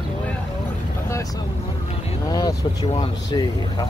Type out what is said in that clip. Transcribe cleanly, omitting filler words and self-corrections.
That's what you want to see.